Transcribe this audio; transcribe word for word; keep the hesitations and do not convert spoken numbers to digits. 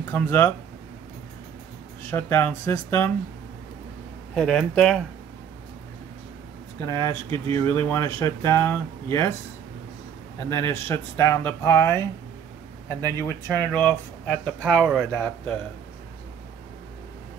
Comes up, shut down system, hit enter. It's gonna ask you, do you really wanna shut down? Yes. And then it shuts down the Pi, and then you would turn it off at the power adapter.